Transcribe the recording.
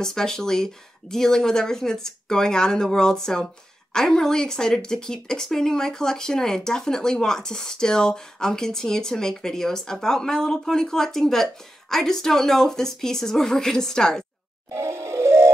Especially dealing with everything that's going on in the world. So I'm really excited to keep expanding my collection. I definitely want to still continue to make videos about My Little Pony collecting, but I just don't know if this piece is where we're going to start.